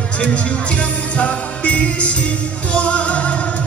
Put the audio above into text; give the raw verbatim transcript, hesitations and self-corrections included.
亲像针插你心肝。